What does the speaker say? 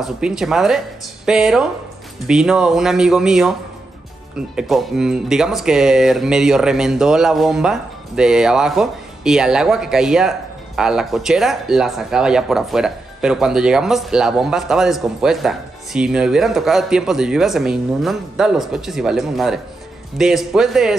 Su pinche madre. Pero vino un amigo mío, digamos que medio remendó la bomba de abajo y al agua que caía a la cochera la sacaba ya por afuera. Pero cuando llegamos, la bomba estaba descompuesta. Si me hubieran tocado tiempos de lluvia, se me inundan los coches y valemos madre. Después de